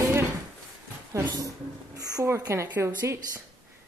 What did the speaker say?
There. There's four kind of cool seats.